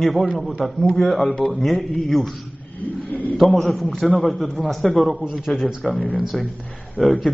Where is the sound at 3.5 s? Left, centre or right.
Centre.